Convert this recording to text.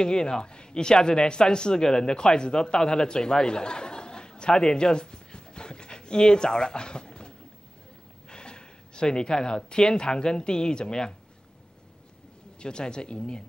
运哈，一下子呢，三四个人的筷子都到他的嘴巴里来，差点就噎着了。所以你看哈，天堂跟地狱怎么样？就在这一念。